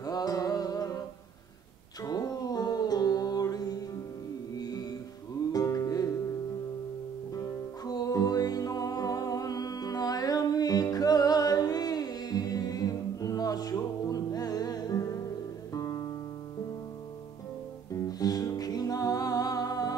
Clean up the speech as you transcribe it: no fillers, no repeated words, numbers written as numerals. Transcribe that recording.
か鳥吹け恋の悩みかいましょうね。好きな。